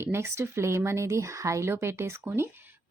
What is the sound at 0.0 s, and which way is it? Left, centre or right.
A woman's voice, right.